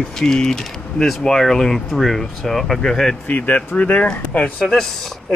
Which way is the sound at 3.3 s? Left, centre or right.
Left.